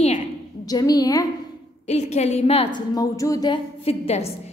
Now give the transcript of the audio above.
جميع الكلمات الموجودة في الدرس.